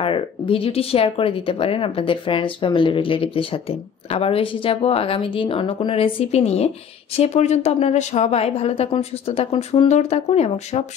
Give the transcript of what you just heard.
আর ভিডিওটি শেয়ার করে দিতে পারেন আপনাদের ফ্রেন্ডস, ফ্যামিলি, রিলেটিভদের সাথে। আবারও এসে যাব আগামী দিন অন্য কোনো রেসিপি নিয়ে। সে পর্যন্ত আপনারা সবাই ভালো থাকুন, সুস্থ থাকুন, সুন্দর থাকুন এবং সব।